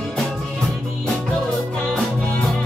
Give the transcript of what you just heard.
ブラジルに行こうかな。